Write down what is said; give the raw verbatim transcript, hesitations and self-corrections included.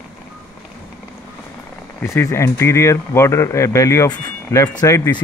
This is anterior border uh, belly of left side. This